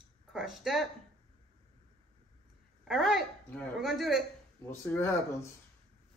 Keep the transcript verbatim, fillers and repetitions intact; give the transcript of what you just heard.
Crush that. All right, All right. We're gonna do it. We'll see what happens.